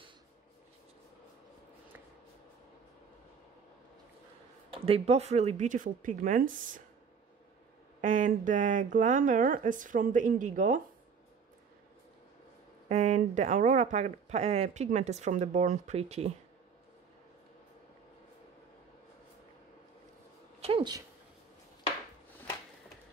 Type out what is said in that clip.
They both really beautiful pigments, and the Glamour is from the Indigo and the Aurora pigment is from the Born Pretty. Change.